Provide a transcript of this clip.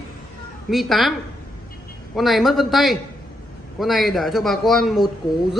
Mi 8. Con này mất vân tay. Con này để cho bà con 1,5 củ.